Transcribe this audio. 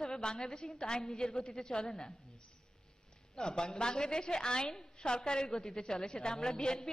হবে, বাংলাদেশে কিন্তু আইন নিজের গতিতে চলে না। না, বাংলাদেশে আইন সরকারের গতিতে চলে, সেটা আমরা বিএনপি।